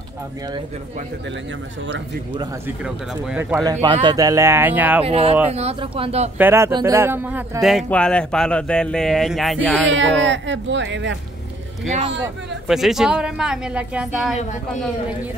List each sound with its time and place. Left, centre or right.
2.8 s speech: centre
3.7 s speech: right
5.0 s speech: right
6.3 s speech: centre
10.2 s speech: right
12.6 s speech: centre